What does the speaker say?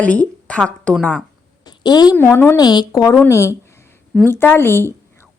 থাকতো না। এই মননে করণে মিতালি।